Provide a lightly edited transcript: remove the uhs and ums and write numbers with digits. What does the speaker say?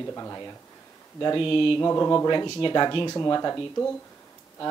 Depan layar. Dari ngobrol-ngobrol yang isinya daging semua tadi itu.